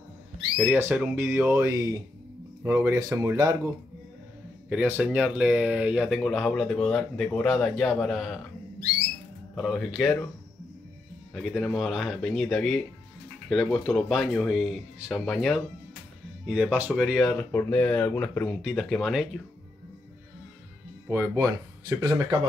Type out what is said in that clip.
Quería hacer un vídeo hoy, no lo quería hacer muy largo. Quería enseñarles, ya tengo las aulas decoradas ya para los jilgueros. Aquí tenemos a la peñita aquí, que le he puesto los baños y se han bañado. Y de paso quería responder algunas preguntitas que me han hecho. Pues bueno, siempre se me escapa.